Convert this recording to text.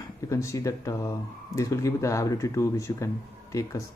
You can see that this will give you the ability to which you can take a